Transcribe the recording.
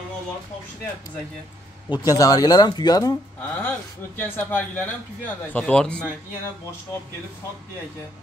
Olib borib topshiryapmiz, aka. O'tgan safargilar ham tugadimi? Ha, o'tgan safargilar ham tugadi, aka. Sotib yubordingizmi? Undan keyin yana boshqa olib kelib sotdik, aka.